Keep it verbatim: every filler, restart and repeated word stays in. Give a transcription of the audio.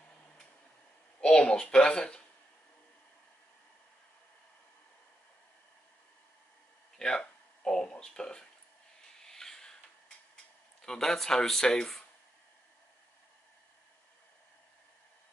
Almost perfect. Yeah, almost perfect. So that's how you save.